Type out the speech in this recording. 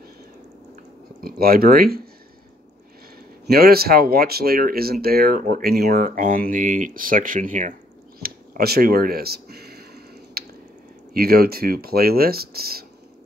Library. Notice how Watch Later isn't there or anywhere on the section here. I'll show you where it is. You go to Playlists.